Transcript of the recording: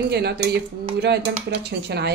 ना तो ये पूरा एकदम पूरा छनछनाए।